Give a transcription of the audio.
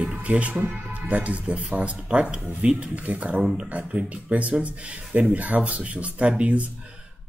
Education. That is the first part of it. Will take around 20 questions. Then we'll have social studies.